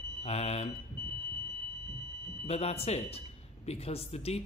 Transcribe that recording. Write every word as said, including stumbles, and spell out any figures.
Um, but that's it, because the D.